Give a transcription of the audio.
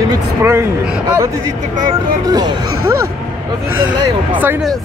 Jy moet spring. Wat is die te ver voor? Wat is 'n lei op? Syne.